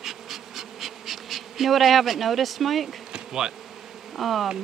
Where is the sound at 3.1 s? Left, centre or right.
Right.